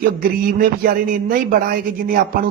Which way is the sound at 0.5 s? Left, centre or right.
Right.